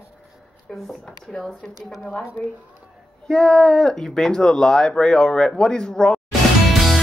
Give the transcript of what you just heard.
It was $2.50 from the library. Yeah, you've been to the library already. What is wrong?